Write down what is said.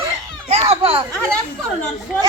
এ আপা। আরে করো না।